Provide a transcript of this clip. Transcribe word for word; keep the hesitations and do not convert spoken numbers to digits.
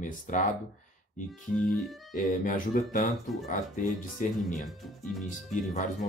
Mestrado e que é, me ajuda tanto a ter discernimento e me inspira em vários momentos.